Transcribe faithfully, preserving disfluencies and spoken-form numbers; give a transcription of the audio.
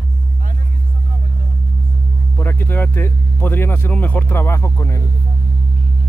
Por aquí todavía te podrían hacer un mejor trabajo con el,